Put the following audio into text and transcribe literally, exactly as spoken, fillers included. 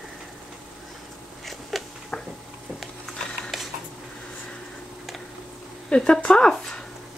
It's a puff.